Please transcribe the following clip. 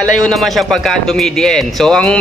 Layo naman siya pagka dumidiin. So ang